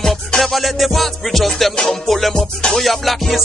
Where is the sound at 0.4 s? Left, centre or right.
Centre.